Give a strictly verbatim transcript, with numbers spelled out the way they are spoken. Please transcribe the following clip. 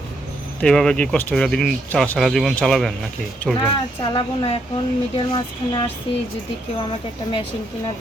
তো এইভাবে কি কষ্ট করে দিন চা- সারা জীবন চালাবেন নাকি চলবেন? না, চালাবো না। এখন মিডিয়ার মাঝখানে আসছি, যদি কেউ আমাকে একটা মেশিন কিনা।